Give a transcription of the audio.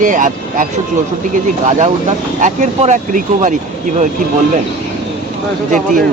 164 KG গাঁজা উদ্ধার, একের পর এক রিকভারি, কীভাবে কি বলবেন? যে টিম।